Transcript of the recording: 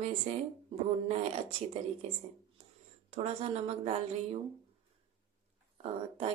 इसे भूनना है अच्छी तरीके से। थोड़ा सा नमक डाल रही हूँ।